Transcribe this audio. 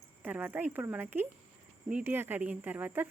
తర్వాత ఇప్పుడు మనకి నీట్గా కడిగిన తర్వాత.